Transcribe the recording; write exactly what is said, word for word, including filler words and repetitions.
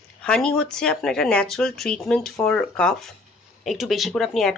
হানি হচ্ছে আপনার একটা natural treatment for calf. একটু বেশি করে আপনি অ্যাড।